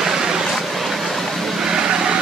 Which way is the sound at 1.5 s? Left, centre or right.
Centre.